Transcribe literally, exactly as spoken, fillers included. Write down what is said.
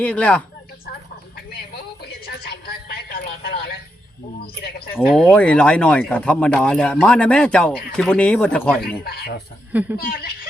อีกแล้ว แม่บ่บ่เห็นชาวฉันไปตลอดตลอดเลยโอ้ยสิได้กับ โอ้ยหลายหน่อยก็ธรรมดาแหละมานะแม่เจ้าสิบ่หนีบ่แต่ข่อยนี่ บ่ได้.